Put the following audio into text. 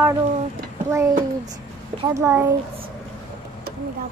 Throttle, blades, headlights.